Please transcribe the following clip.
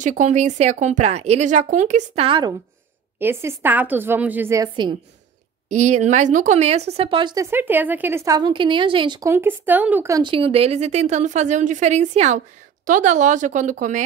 Te convencer a comprar. Eles já conquistaram esse status, vamos dizer assim. Mas no começo você pode ter certeza que eles estavam que nem a gente, conquistando o cantinho deles e tentando fazer um diferencial. Toda loja, quando começa,